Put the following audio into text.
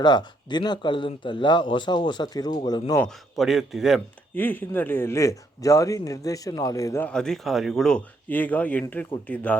ದಿನ ಕಳೆದಂತೆಲ್ಲ ಹೊಸ ಹೊಸ ತಿರುವುಗಳನ್ನು ಪಡೆಯುತ್ತಿದೆ. ಈ ಹಿನ್ನೆಲೆಯಲ್ಲಿ ಜಾರಿ ನಿರ್ದೇಶನಾಲಯದ ಅಧಿಕಾರಿಗಳು ಈಗ ಎಂಟ್ರಿ ಕೊಟ್ಟಿದ್ದಾರೆ.